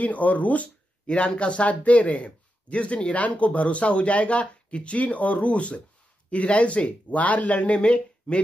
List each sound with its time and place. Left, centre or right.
0.0 s speech: left